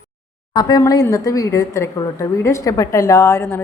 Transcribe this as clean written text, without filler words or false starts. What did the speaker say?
അപ്പോൾ നമ്മൾ ഇന്നത്തെ വീഡിയോ ഇത്രയൊക്കെ ഉള്ളൂ കേട്ടോ. വീഡിയോ ഇഷ്ടപ്പെട്ട എല്ലാവരും നല്ല